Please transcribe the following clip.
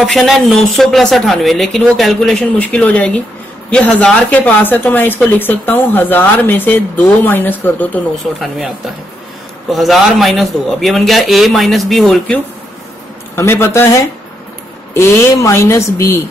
Option है 900 plus 98, लेकिन वो कैलकुलेशन मुश्किल हो जाएगी। ये 1000 के पास है तो मैं इसको लिख सकता हूं 1000 में से 2 माइनस कर दो तो 998 आता है, तो 1000 माइनस 2। अब ये बन गया a minus b whole cube। हमें पता है a minus b।